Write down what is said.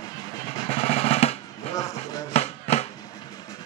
Prachtige mensen.